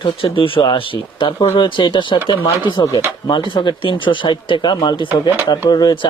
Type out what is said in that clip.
হচ্ছে 280। তারপর রয়েছে এটার সাথে multi socket, multi socket 360 টাকা মাল্টি সকেট। তারপর রয়েছে।